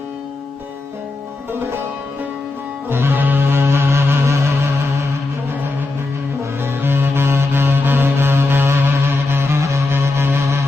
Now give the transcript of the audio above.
(no speech)